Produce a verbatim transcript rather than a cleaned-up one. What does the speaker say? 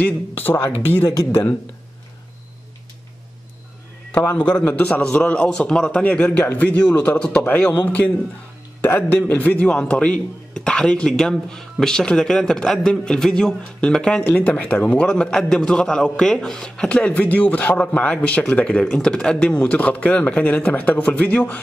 بسرعة كبيرة جدا. طبعا مجرد ما تدوس على الزرار الأوسط مرة تانية بيرجع الفيديو لطريقته الطبيعية، وممكن تقدم الفيديو عن طريق التحريك للجنب بالشكل ده كده. انت بتقدم الفيديو للمكان اللي انت محتاجه، مجرد ما تقدم وتضغط على OK هتلاقي الفيديو بيتحرك معاك بالشكل ده كده. انت بتقدم وتضغط كده المكان اللي انت محتاجه في الفيديو.